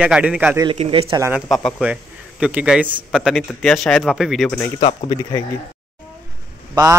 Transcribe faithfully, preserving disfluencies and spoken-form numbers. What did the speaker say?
गाड़ी निकाल रही है, लेकिन गाइस चलाना तो पापा को है, क्योंकि गाइस पता नहीं ततिया शायद वहाँ पे वीडियो बनाएगी तो आपको भी दिखाएंगी। बाय।